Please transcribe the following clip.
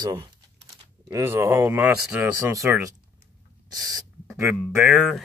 So this is a Holomasta, some sort of bear.